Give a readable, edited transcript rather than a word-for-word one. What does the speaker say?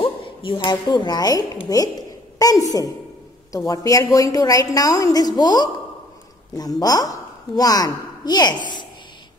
You have to write with pencil. So what we are going to write now in this book? Number 1. Yes.